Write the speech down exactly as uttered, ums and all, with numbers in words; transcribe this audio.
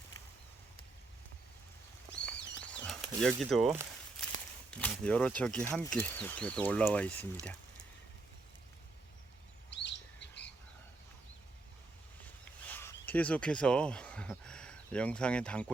여기도 여러 척이 함께 이렇게 또 올라와 있습니다. 계속해서 영상에 담고.